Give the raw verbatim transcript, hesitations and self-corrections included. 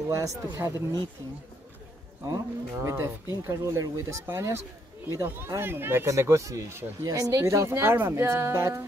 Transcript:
Was to have a meeting, no? With the Inca ruler, with the Spaniards, without armaments. Like a negotiation. And they Yes, without kidnapped the- armaments, but.